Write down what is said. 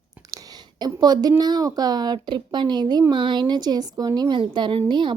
పొద్దున్న ఒక ట్రిప్ అనేది మా ఆయన చేసుకొని వెళ్తారండి.